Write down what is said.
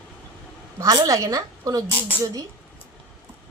ভালো লাগে না কোনো গিফট যদি।